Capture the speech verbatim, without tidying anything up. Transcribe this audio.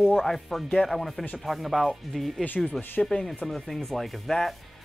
Before I forget, I want to finish up talking about the issues with shipping and some of the things like that.